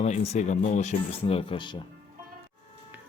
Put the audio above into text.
Instagram'dan ulaşabilirsiniz arkadaşlar.